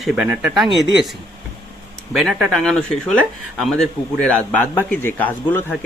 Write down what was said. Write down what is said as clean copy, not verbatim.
সেই ব্যানারটা টাঙিয়ে দিয়েছি। ব্যানারটা টাঙানো শেষ হলে আমাদের পুকুরের বাদ বাকি যে কাজগুলো থাকে।